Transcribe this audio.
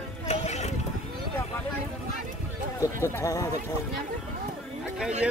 គិតថា។